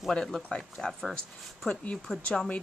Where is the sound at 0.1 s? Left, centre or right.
Centre.